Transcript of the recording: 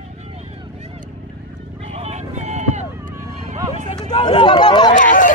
Go, go, go.